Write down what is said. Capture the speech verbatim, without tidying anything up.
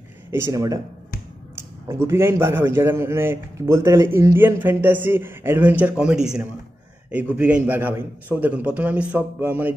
এই সিনেমাটা গুপি গাইন বাঘা বাইন, যেটা মানে বলতে গেলে Indian fantasy adventure comedy cinema এই গুপি গাইন বাঘা বাইন। সব দেখুন, প্রথমে আমি সব মানে।